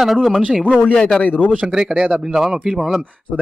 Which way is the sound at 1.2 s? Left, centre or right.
Left.